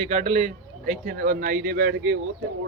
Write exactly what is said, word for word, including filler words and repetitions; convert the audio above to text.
کڈھ لئے، ایتھے نائی دے بیٹھ گئے، اوتھے موڑ۔